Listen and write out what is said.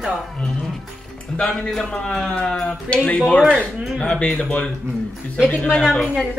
Ang dami nilang mga flavors na available. Titikman namin yan.